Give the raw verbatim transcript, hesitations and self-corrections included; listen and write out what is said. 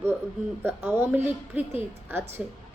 আওয়ামী লীগ প্রীতি আছে।